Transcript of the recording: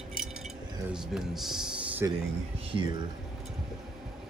Has been sitting here.